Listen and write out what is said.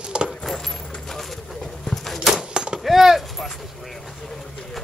Hit! Plastic rail.